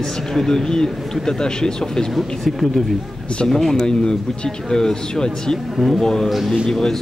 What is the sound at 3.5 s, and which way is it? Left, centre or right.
Speech, centre.